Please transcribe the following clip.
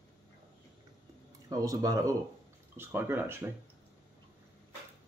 That wasn't bad at all. It was quite good actually.